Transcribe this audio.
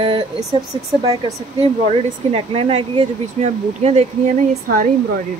इसे आप 6 से बाय कर सकते हैं। एम्ब्रॉयडर्ड इसकी नेकलाइन आएगी है, जो बीच में आप बूटियाँ देख रही हैं ना, ये सारी एम्ब्रॉयडर्ड।